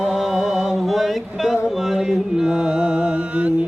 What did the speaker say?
Allahu Ekber ve lillahi.